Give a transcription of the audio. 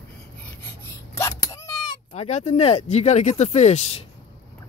Get the net! I got the net. You got to get the fish.